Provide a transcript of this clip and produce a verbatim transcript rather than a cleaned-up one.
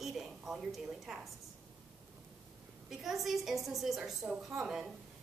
Eating, all your daily tasks. Because these instances are so common,